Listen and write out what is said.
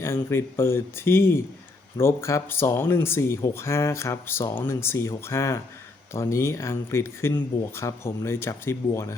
อังกฤษเปิดที่ ลบครับ 21465 ครับ 21465 ตอนนี้อังกฤษขึ้นบวกครับ ผมเลยจับที่บวกนะ